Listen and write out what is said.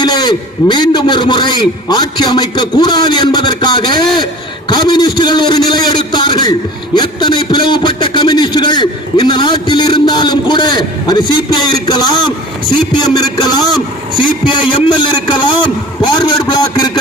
மீண்டும் ஒரு முறை ஆட்சி அமைக்க கூடாது என்பதற்காக கம்யூனிஸ்டுகள் ஒரு நிலை எடுத்தார்கள். எத்தனை பிளவுபட்ட கம்யூனிஸ்டுகள் இந்த நாட்டில் இருந்தாலும் கூட, அது சிபிஐ இருக்கலாம், சிபிஎம் இருக்கலாம், சிபிஐ எம்எல் இருக்கலாம், பார்வர்ட் பிளாக் இருக்கலாம்.